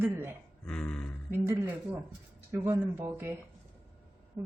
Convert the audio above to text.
민들레. 민들레고 요거는 뭐게?